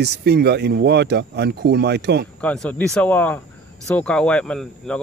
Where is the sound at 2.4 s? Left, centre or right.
Centre.